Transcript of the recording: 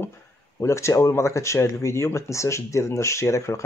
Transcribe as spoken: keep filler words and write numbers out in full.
ولا كنتي أول مرة كتشاهد الفيديو ما تنساش دير لنا اشتراك في القناة.